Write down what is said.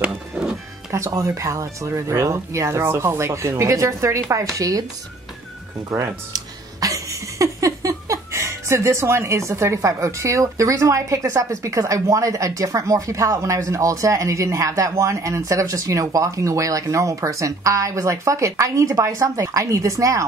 That's all their palettes, literally. Really? Yeah, they're all called Lake. Because they're 35 shades. Congrats. So this one is the 3502. The reason why I picked this up is because I wanted a different Morphe palette when I was in Ulta and they didn't have that one. And instead of just, you know, walking away like a normal person, I was like, fuck it, I need to buy something. I need this now.